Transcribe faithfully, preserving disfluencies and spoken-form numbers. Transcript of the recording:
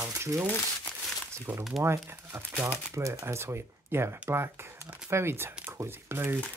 Drills. So you've got a white, a dark blue, uh, sorry, yeah, black, a very turquoisey blue,